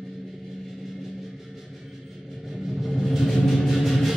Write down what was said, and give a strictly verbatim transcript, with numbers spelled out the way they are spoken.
(no speech)